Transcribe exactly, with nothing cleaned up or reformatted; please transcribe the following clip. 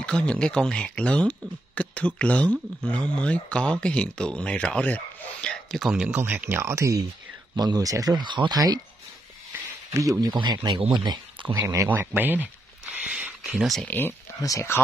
Có những cái con hạt lớn, kích thước lớn nó mới có cái hiện tượng này rõ rệt. Chứ còn những con hạt nhỏ thì mọi người sẽ rất là khó thấy. Ví dụ như con hạt này của mình này, con hạt này con hạt bé này, thì nó sẽ nó sẽ khó.